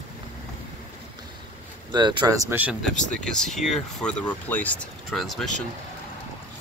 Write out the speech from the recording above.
The transmission dipstick is here for the replaced transmission.